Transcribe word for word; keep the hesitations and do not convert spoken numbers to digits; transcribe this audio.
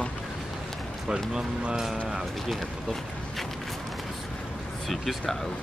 Formen er vel ikke helt på topp. Psykisk er jo.